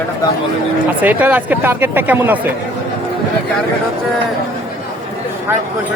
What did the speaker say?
আচ্ছা, এটার আজকে টার্গেটটা কেমন আছে? টার্গেট হচ্ছে 60-65।